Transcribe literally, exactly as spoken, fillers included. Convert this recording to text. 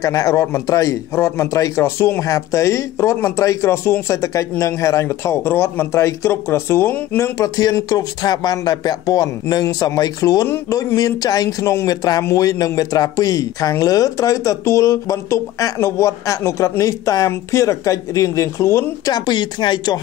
គណៈរដ្ឋមន្ត្រី រដ្ឋមន្ត្រីក្រសួងមហាផ្ទៃ រដ្ឋមន្ត្រីក្រសួងសេដ្ឋកិច្ចនិងហិរញ្ញវត្ថុ រដ្ឋមន្ត្រីគ្រប់ក្រសួង និងប្រធានគ្រប់ស្ថាប័នដែលពាក់ព័ន្ធនឹងសាមីខ្លួន ដូចមានចែងក្នុងមាត្រាមួយនិងមាត្រាពីរខាងលើ ត្រូវទទួលបន្ទុកអនុវត្តអនុក្រឹត្យនេះតាមភារកិច្ចរៀងៗខ្លួន ចាប់ពីថ្ងៃចុះ។